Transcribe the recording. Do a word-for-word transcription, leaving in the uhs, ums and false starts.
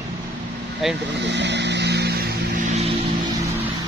Ayaynu rabna.